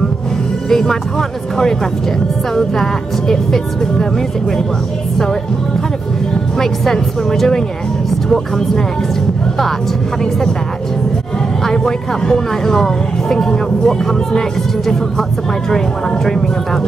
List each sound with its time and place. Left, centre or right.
0.7 s speech: centre
2.5 s speech: centre
6.6 s speech: centre
11.6 s speech: centre
16.3 s speech: centre